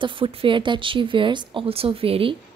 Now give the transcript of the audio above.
The footwear that she wears also vary.